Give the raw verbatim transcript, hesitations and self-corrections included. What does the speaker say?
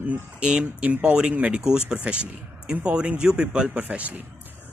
Aim empowering medicos professionally, empowering you people professionally.